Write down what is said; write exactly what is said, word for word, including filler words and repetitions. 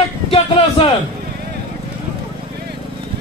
Yakka qilasan.